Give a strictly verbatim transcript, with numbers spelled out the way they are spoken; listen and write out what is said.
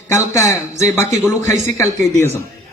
কালকা যে বাকিগুলো খাইছি কালকে দিয়ে যাবো।